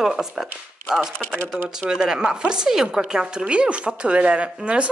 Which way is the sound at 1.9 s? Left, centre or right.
Centre.